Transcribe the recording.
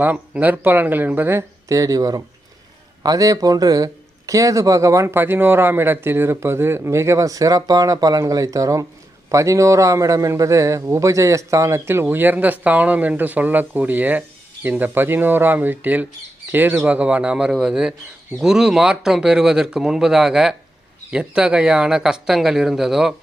நற்பலன்கள் என்பது தேடி வரும். அதே போன்று கேது பகவான் 11ஆம் இடத்தில் இருப்பது மிகவும் சிறப்பான பலன்களை தரும். 11ஆம் இடம் என்பது உபஜயஸ்தானத்தில் உயர்ந்த ஸ்தானம் என்று சொல்லக்கூடிய இந்த 11ஆம் வீட்டில் கேது பகவான் அமருவது குரு மாற்றம் பெறுவதற்கு முன்பதாக எத்தகையான கஷ்டங்கள் இருந்ததோ